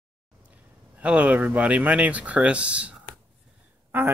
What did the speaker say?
Hello everybody, my name's Chris.